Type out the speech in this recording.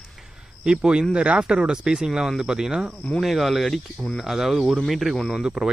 இப்போது இந்த ராஃப்டரோட ஸ்பேசிங்லாம் வந்து பார்த்திங்கன்னா 3.25 அடிக்கு ஒன்று, அதாவது 1 மீட்டருக்கு ஒன்று வந்து ப்ரொவைட்.